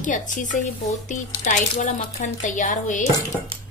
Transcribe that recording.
कि अच्छी से ये बहुत ही टाइट वाला मक्खन तैयार हुए।